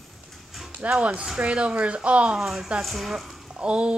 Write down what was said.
That one straight over his... Oh, that's... Oh.